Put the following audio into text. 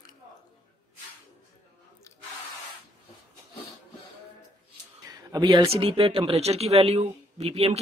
अभी LCD पे temperature की वैल्यू, BPM की।